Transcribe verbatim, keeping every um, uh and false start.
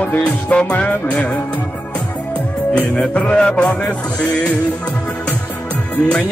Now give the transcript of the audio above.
Ходиш до мене і не треба нести. Мені.